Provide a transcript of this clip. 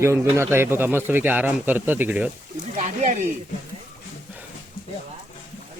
घेऊन बिऊन आता हे बघा मस्तपैकी आराम करतात तिकडे.